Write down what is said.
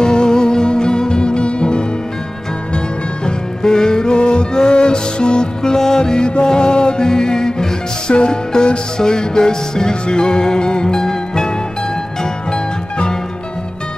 Pero de su claridad y certeza y decisión.